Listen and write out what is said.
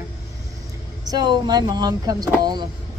So my mom comes home.